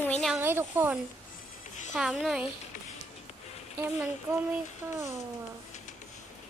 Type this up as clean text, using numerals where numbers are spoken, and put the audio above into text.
ไหมเนี่ยให้ทุกคน ถามหน่อย แอปมันก็ไม่เข้าอ่ะ